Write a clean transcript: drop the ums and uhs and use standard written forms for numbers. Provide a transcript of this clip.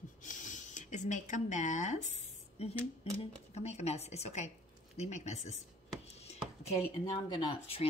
Is make a mess. Go make a mess. It's okay. We make messes. Okay, and now I'm gonna